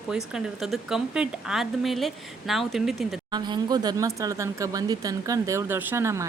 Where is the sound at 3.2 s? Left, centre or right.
Centre.